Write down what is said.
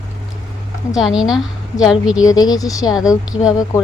জানি না যার ভিডিও দেখেছি সে আদৌ কীভাবে করে।